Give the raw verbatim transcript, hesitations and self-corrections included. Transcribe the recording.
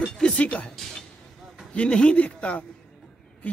किसी का है, ये नहीं देखता।